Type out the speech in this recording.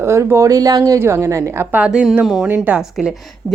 ഒരു ബോഡി ലാംഗ്വേജും അങ്ങനെ തന്നെ. അപ്പോൾ അത് ഇന്ന് മോർണിംഗ് ടാസ്കിൽ.